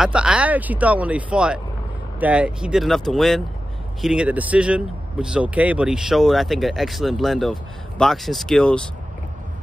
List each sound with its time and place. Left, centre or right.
0.0 s speech: centre